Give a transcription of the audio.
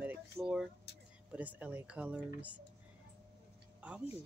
Floor, but it's LA Colors. Are we?